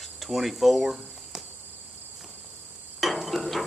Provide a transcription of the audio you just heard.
24.